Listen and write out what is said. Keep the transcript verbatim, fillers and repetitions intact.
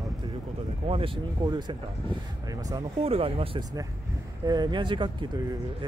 ということで、ここはね、市民交流センターあります。あのホールがありましてですね、えー、宮地楽器という、